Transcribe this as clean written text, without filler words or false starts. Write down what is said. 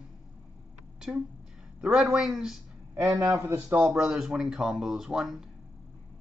2. The Red Wings. And now for the Staal Brothers winning combos. 1,